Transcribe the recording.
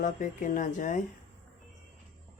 কেনা যায়।